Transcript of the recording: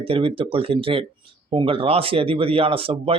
தெரிவித்துக் கொள்கின்றேன். உங்கள் ராசி அதிபதியான செவ்வாய்.